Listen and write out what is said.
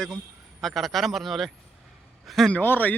ആ കടക്കാരൻ പറഞ്ഞ പോലെ നോ റെയിൻ.